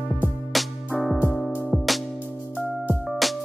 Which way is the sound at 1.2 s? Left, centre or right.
Left.